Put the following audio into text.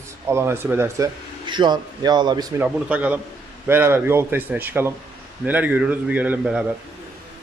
Allah nasip ederse. Şu an ya Allah bismillah bunu takalım. Beraber bir yol testine çıkalım. Neler görüyoruz bir görelim beraber.